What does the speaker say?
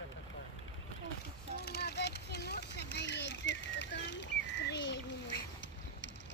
Надо тянуться до этих, потом прыгнуть.